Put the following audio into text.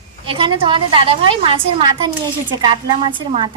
এখানে তোমাদের দাদাভাই মাছের মাথা নিয়ে এসেছে, কাতলা মাছের মাথা।